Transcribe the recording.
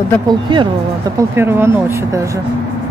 До 12:30 ночи даже.